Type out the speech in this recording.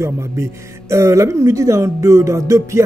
Ya mabe. La Bible nous dit dans 2 Pierre.